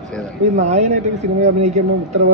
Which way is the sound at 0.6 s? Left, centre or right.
Right.